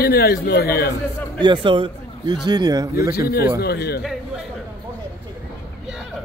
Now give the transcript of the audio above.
Eugenia is not here. Yeah, so Eugenia, we're looking for. Eugenia is not here.